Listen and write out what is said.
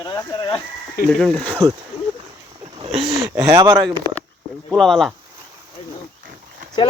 লিটন। হ্যাঁ, আবার পোলাবালা।